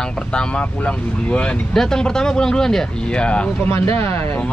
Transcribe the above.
Yang pertama pulang duluan. Datang pertama pulang duluan dia? Iya. Oh, komandan.